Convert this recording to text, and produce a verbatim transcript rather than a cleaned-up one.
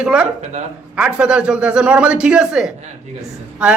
এগুলোর? ফেদার। আট ফেদার চলতে আছে। নর্মালি ঠিক আছে? হ্যাঁ, ঠিক আছে।